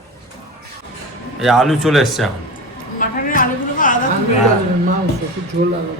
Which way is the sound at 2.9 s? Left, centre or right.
Left.